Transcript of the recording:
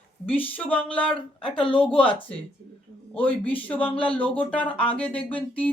বিশ্ব বাংলার একটা লোগো আছে, ওই বিশ্ব বাংলার লোগোটার আগে দেখবেন।